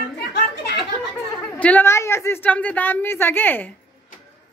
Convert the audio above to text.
ठुलो भाइ, यो सिस्टम चाहिँ दामी छ के।